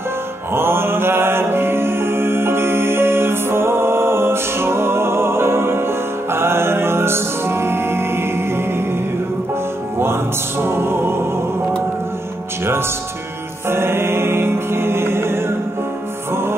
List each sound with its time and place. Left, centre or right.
0.6 s music: right
10.6 s music: right
13.7 s music: right